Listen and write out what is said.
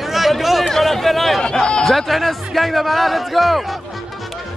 Vous êtes une gang de malades, let's go!